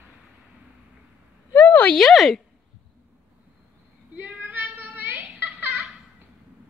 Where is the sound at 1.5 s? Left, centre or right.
Left.